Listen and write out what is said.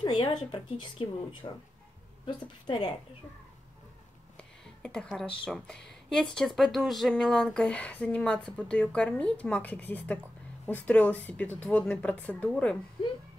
Я уже практически выучила. Просто повторяю уже. Это хорошо. Я сейчас пойду уже Миланкой заниматься, буду ее кормить. Максик здесь так устроил себе тут водные процедуры.